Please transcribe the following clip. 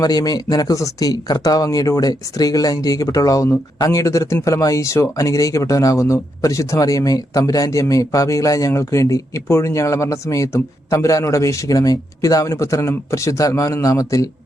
മറിയമേ, നിനക്ക് സ്വസ്തി. കർത്താവ് അങ്ങയുടെ കൂടെ സ്ത്രീകളിൽ അനുഗ്രഹിക്കപ്പെട്ടവളാവുന്നു. അങ്ങയുടെ ഉദരത്തിൻ ഫലമായി ഈശോ അനുഗ്രഹിക്കപ്പെട്ടവനാകുന്നു. പരിശുദ്ധ മറിയമേ, തമ്പുരാന്റെ അമ്മേ, പാപികളായ ഞങ്ങൾക്ക് വേണ്ടി ഇപ്പോഴും ഞങ്ങളുടെ മരണസമയത്തും തമ്പുരാനോട് അപേക്ഷിക്കണമേ. പിതാവിനും പുത്രനും പരിശുദ്ധാത്മാവിനും നാമത്തിൽ.